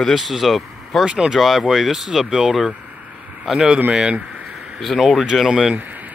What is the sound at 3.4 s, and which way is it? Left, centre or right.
Speech, centre.